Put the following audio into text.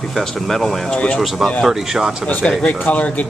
Fest in Meadowlands, which was about 30 shots in a day. It's got a great color, good.